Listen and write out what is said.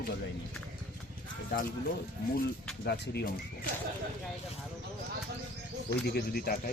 গজায়নি, এই ডালগুলো মূল গাছেরই অংশ। ওইদিকে যদি তাকাই।